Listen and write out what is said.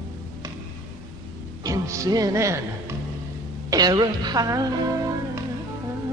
In sin and error.